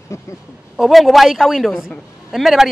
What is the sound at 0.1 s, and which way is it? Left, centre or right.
Speech, left.